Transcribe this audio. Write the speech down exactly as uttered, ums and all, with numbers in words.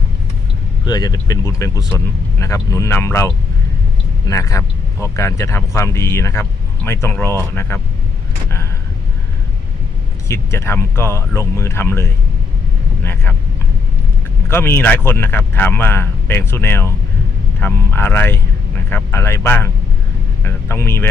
เพื่อจะเป็นบุญเป็นกุศลนะครับ หนุนนำเรา นะครับเพราะการจะทำความดีนะครับ ไม่ต้องรอนะครับ อ่า คิดจะทำก็ลงมือทำเลย นะครับ ก็มีหลายคนนะครับถามว่าแปลงสู้แนว ทำอะไรนะครับ อะไรบ้าง ต้องมีเว